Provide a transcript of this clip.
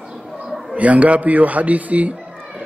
Ya ngapi hiyo hadithi?